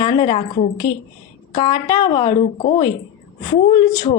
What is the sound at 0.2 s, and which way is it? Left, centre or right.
A woman's voice, centre.